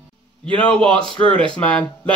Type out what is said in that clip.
You know what? Screw this, man.